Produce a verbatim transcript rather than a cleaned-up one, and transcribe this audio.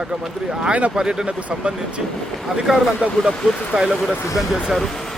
మంత్రి ఆయన పర్యటనకు సంబంధించి అధికారులంతా కూడా పూర్తి స్థాయిలో కూడా సిద్ధం చేశారు.